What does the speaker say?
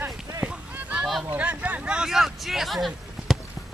Ball.